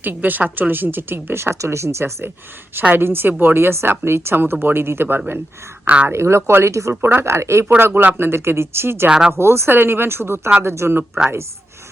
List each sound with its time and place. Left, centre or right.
0.0 s speech: right
2.9 s speech: right
5.8 s speech: right
6.1 s speech: right
7.0 s speech: right